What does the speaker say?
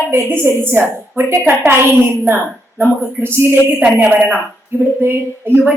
വ്യതിചലിച്ച് ഒറ്റക്കെട്ടായി നിന്ന് നമുക്ക് കൃഷിയിലേക്ക് തന്നെ വരണം. ഇവിടുത്തെ യുവ.